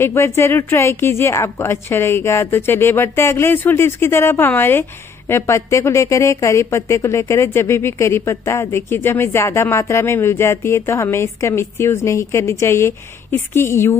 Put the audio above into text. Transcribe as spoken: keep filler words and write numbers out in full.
एक बार जरूर ट्राई कीजिए, आपको अच्छा लगेगा। तो चलिए बढ़ते हैं अगले यूजफुल टिप्स की तरफ। हमारे पत्ते को लेकर है, करी पत्ते को लेकर है। जब भी करी पत्ता देखिए जब हमें ज्यादा मात्रा में मिल जाती है तो हमें इसका मिसयूज नहीं करनी चाहिए, इसकी यूज।